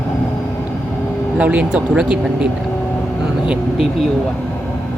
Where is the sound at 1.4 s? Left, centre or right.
Centre.